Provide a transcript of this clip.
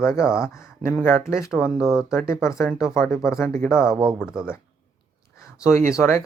ನಿಮಗೆ ಅಟ್ಲೀಸ್ಟ್ ಒಂದು 30% 40% ಗಿಡ ಹೋಗ್ಬಿಡ್ತದೆ. ಸೊ ಈ ಸೊರೆ.